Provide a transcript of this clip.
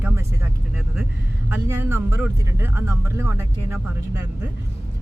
Message ആക്കിയിട്ടുണ്ടായിരുന്നത്. അതിൽ ഞാൻ number കൊടുത്തിട്ടുണ്ട്. ആ നമ്പറിൽ കോൺടാക്ട് ചെയ്യാനാണ് പറഞ്ഞിട്ടുണ്ടായിരുന്നത്.